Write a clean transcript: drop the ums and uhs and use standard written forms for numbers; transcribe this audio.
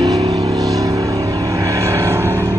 (no speech)